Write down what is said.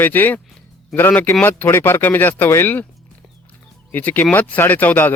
याची मित्रांनो किंमत थोडीफार कमी जास्त होईल. हिची किंमत 14,500.